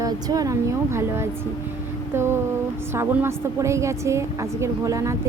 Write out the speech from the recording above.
আছো আর আমিও ভালো আছি। তো শ্রাবণ মাস তো পড়েই গেছে, আজকের ভোলানাথের।